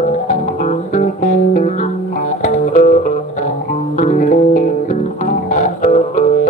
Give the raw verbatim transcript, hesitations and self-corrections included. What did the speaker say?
(no speech)